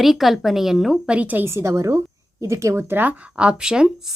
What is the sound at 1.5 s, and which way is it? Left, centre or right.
A woman's voice, right.